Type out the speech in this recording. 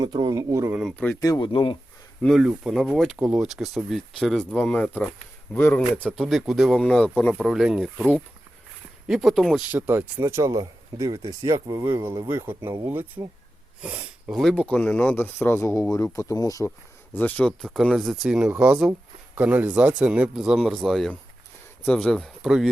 Метровим уровнем пройти в одному нулю, понабивати колочки собі через 2 метри, вирівнятися туди, куди вам треба по направленню труб. І потім от считати. Спочатку дивитесь, як ви вивели выход на вулицю. Глибоко не треба, сразу говорю, тому що за счет каналізаційних газів каналізація не замерзає. Це вже провірено.